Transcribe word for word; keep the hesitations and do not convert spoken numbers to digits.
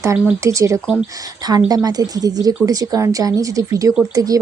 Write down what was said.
তার মধ্যে যেরকম ঠান্ডা মাথায় ধীরে ধীরে করেছি, কারণ জানি যদি ভিডিও করতে গিয়ে।